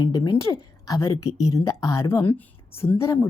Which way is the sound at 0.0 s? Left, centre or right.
Centre.